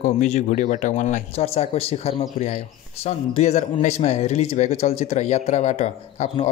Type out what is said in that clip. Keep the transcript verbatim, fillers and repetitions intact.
Music भिडियोबाट उनलाई चर्चाको शिखरमा पुर्यायो। सन् दुई हजार उन्नाइसमा रिलिज भएको चलचित्र यात्राबाट आफ्नो।